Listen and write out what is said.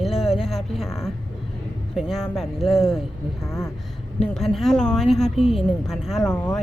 เลยนะคะพี่ขา สวยงามแบบนี้เลยนี่ค่ะ1,500นะคะพี่1,500